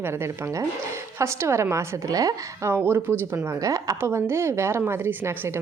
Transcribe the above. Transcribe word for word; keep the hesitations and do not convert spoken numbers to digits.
விரதம் எடுப்பாங்க. ஃபஸ்ட்டு வர மாதத்தில் ஒரு பூஜை பண்ணுவாங்க. அப்போ வந்து வேறு மாதிரி ஸ்நாக்ஸ் ஐட்டம்.